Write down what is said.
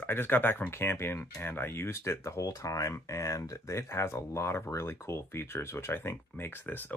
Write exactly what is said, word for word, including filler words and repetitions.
I just got back from camping and I used it the whole time, and it has a lot of really cool features, which I think makes this a